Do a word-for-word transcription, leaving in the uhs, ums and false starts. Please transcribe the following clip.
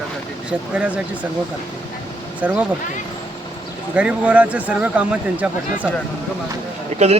शेतकऱ्यासाठी सर्व करते, सर्व बघते. गरीब गोराचे सर्व कामं त्यांच्यापासून चालू. एकंदरीत.